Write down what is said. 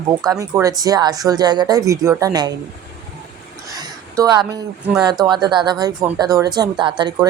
বোকামি করেছে, আসল জায়গাটায় ভিডিওটা নেয়নি। তো আমি তোমাদের দাদাভাই ফোনটা ধরেছে, আমি তাড়াতাড়ি করে।